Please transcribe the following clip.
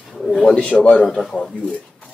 Waandishi wa habari wanataka wajue.